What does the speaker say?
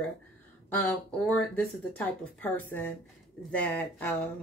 Or this is the type of person that